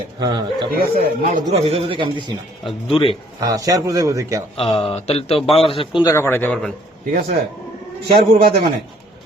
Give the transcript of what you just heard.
হ্যাঁ। ঠিক আছে, মাল দূর হয়ে যাবে দেখে আমি দিছি না। দূরে। হ্যাঁ, শেরপুর যাবো দেখে। তাহলে তো বাংলাদেশের কোন জায়গা পাঠাইতে পারবেন? ঠিক আছে, শেরপুর বাদে মানে।